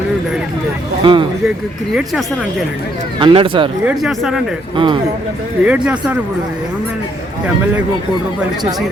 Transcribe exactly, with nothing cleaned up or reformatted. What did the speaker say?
Direct లేదు. ఆ. ఊరికే క్రియేట్ చేస్తారు అంతేనండి. అన్నాడు సార్. క్రియేట్ చేస్తారండి, క్రియేట్ చేస్తారు. ఇప్పుడు ఏముందండి, ఎమ్మెల్యేకి ఒక కోటి రూపాయలు ఇచ్చేసి.